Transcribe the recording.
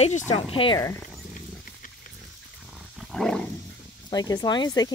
They just don't care. Like, as long as they can